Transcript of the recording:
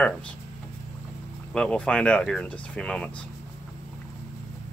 Firearms. But we'll find out here in just a few moments.